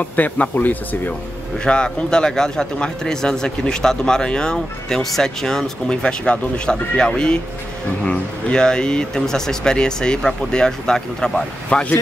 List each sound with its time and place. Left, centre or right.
0.0 s speech: left
1.6 s a man's voice: centre
11.7 s speech: left